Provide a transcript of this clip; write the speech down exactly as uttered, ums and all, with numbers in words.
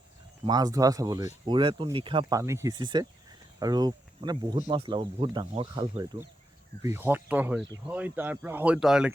মাছ ধৰা চাবলৈ। ওৰেটো নিশা পানী সিঁচিছে আৰু মানে বহুত মাছ ওলাব। বহুত ডাঙৰ খাল হয় এইটো, বৃহত্তৰ হয় এইটো, হয় তাৰ পৰা হয় তাৰলৈকে।